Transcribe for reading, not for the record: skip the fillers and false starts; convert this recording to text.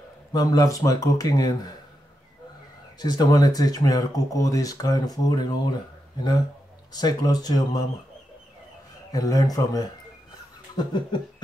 Mom loves my cooking and she's the one that teach me how to cook all this kind of food and all that, you know. Stay close to your mama and learn from her.